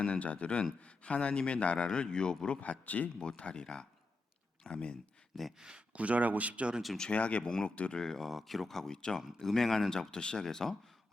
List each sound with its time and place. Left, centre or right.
0.0 s a man's voice: left
2.6 s a man's voice: left
3.2 s speech: left
5.5 s speech: right
5.9 s speech: right
7.1 s a man's voice: left
7.4 s speech: centre
8.2 s speech: centre